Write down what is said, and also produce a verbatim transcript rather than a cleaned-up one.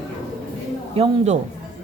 영도.